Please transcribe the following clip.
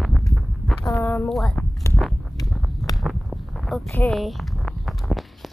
What? Okay.